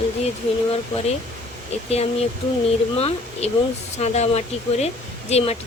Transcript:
দিয়ে ধুয়ে নেওয়ার পরে এতে আমি একটু নিরমা এবং সাদা মাটি করে, যে মাটি।